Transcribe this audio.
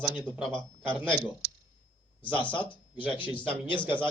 Do prawa karnego zasad, że jak się z nami nie zgadzacie,